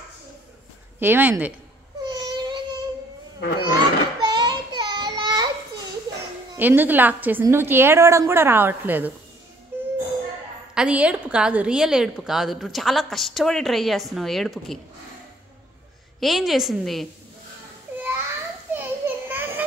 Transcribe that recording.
ఏమైంది? ఎందుకు లాక్ చేసింది? నువ్వు ఏడవడం కూడా రావట్లేదు. అది ఏడుపు కాదు, రియల్ ఏడుపు కాదు. నువ్వు చాలా కష్టపడి ట్రై చేస్తున్నావు ఏడుపుకి. ఏం చేసింది?